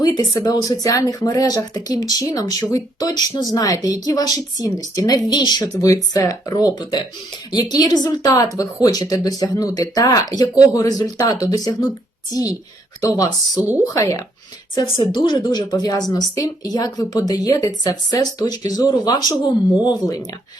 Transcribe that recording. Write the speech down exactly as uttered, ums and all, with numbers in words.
Себе у соціальних мережах таким чином, що ви точно знаєте, які ваші цінності, навіщо ви це робите, який результат ви хочете досягнути та якого результату досягнуть ті, хто вас слухає, це все дуже-дуже пов'язано з тим, як ви подаєте це все з точки зору вашого мовлення.